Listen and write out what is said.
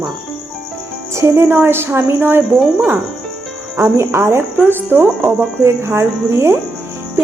ছেলে নয়, স্বামী নয়, বৌমা। আমি আর এক প্রস্ত অবাক হয়ে ঘাড় ঘুরিয়ে।